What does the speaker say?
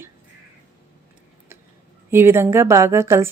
ఈ విధంగా బాగా కలిసి.